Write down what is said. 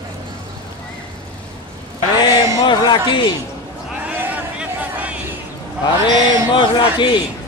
Parémosla aquí. Parémosla aquí.